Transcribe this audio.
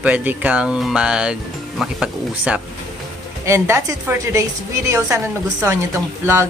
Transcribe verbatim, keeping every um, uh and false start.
Pwede kang mag makipag-usap. And that's it for today's video. Sana nagustuhan niyo tong vlog.